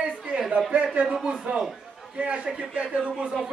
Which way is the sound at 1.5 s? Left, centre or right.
Right.